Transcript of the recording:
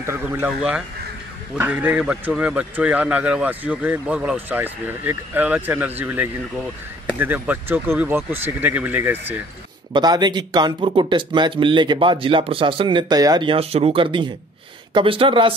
को मिला हुआ है, वो देखने के बच्चों यहाँ नागरवासियों के एक बहुत बड़ा उत्साह इसमें एक अलग से एनर्जी मिलेगी इनको, इतने बच्चों को भी बहुत कुछ सीखने के मिलेगा इससे। बता दें कि कानपुर को टेस्ट मैच मिलने के बाद जिला प्रशासन ने तैयारियां शुरू कर दी हैं। कमिश्नर राज।